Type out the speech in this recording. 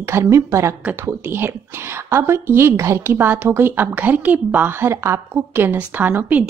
घर में बरकत होती है। अब ये घर की बात हो गई। अब घर के बाहर आपको किन स्थानों पे